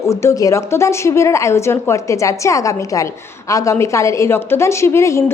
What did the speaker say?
উদ্যোগে রক্তদান শিবিরের আয়োজন করতে যাচ্ছে আগামীকাল। আগামীকালের এই রক্তদান শিবিরে হিন্দু।